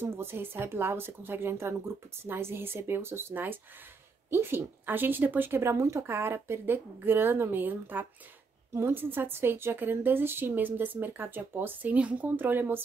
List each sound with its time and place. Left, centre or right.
0.0 s a woman's voice: right